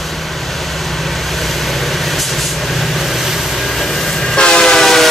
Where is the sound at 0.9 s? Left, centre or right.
Centre.